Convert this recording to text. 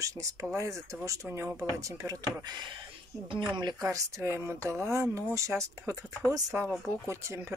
Не спала из-за того, что у него была температура. Днем лекарства ему дала, но сейчас, слава богу, температура.